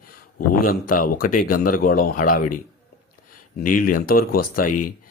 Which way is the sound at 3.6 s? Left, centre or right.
Left.